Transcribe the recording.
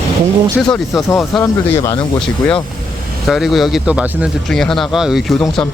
공공시설 있어서 사람들 되게 많은 곳이고요. 자, 그리고 여기 또 맛있는 집 중에 하나가 여기 교동짬.